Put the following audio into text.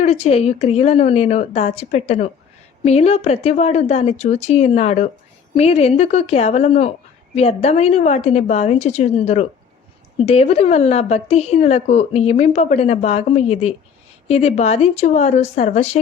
చేయు క్రియలను నేను దాచిపెట్టను. మీలో ప్రతివాడు దాన్ని చూచియున్నాడు. మీరెందుకు కేవలము వ్యర్థమైన వాటిని భావించుచుందురు? దేవుని వలన భక్తిహీనులకు నియమింపబడిన భాగము ఇది. ఇది బాధించువారు.